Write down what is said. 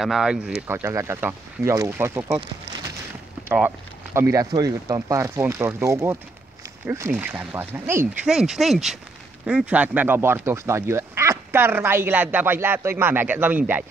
Már izékat, ezeket a gyalófaszokat, amire fölírtam pár fontos dolgot, és nincs meg, bazd meg. Nincs, nincs, nincs! Nincsenek meg a Bartos Nagy Győr. Kurva életbe, vagy lehet, hogy már meg, na mindegy.